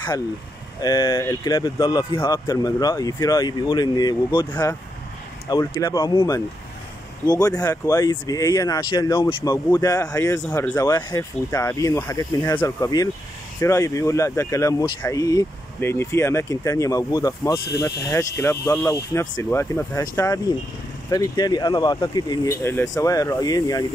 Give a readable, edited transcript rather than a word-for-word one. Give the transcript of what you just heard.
حل. الكلاب الضالة فيها أكتر من رأي. في رأي بيقول إن وجودها أو الكلاب عموما وجودها كويس بيئيا، عشان لو مش موجودة هيظهر زواحف وتعابين وحاجات من هذا القبيل. في رأي بيقول لا، ده كلام مش حقيقي، لأن في أماكن تانية موجودة في مصر ما فيهاش كلاب ضالة وفي نفس الوقت ما فيهاش تعابين. فبالتالي أنا بعتقد إن سواء الرأيين يعني.